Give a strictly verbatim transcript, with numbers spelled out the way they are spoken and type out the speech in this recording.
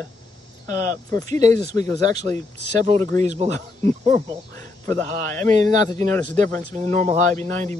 Uh, for a few days this week, it was actually several degrees below normal for the high. I mean, not that you notice a difference. I mean, the normal high would be ninety.